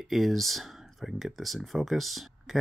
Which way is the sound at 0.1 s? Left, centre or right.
Centre.